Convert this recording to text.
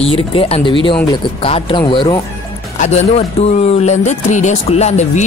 இருக்குது. அந்த வீடியோ உங்களுக்கு காட்டுறேன் வரும். அது வந்து ஒரு 2லேருந்து 3 டேஸ்க்குள்ளே அந்த வீடியோ.